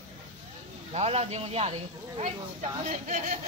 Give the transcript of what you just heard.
ꯂꯥꯛꯑꯣ, ꯂꯥꯛꯑꯣ, ꯌꯦꯡꯉꯨ, ꯌꯥꯔꯦ꯫